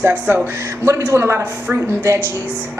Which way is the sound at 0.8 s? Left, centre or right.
Right.